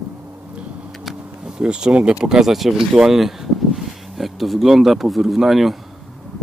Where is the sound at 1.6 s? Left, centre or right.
Right.